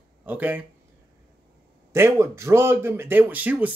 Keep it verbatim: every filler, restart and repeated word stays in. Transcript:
Okay? They would drug them. They would, she was.